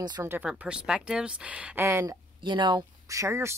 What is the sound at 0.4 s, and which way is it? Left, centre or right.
Speech, centre.